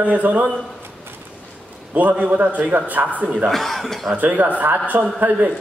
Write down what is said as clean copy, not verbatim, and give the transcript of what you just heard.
에서는 모하비보다 저희가 작습니다. 저희가 4,800.